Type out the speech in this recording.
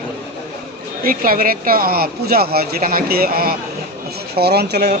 এই ক্লাবের একটা পূজা হয়, যেটা নাকি শহর অঞ্চলে।